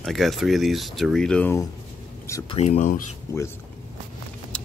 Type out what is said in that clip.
I got three of these Dorito Supremos with